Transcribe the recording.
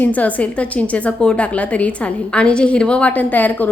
चिंच असेल तर चिंचेचा कोळ टाकला तरी चालेल. आणि जे हिरवं वाटण तयार करून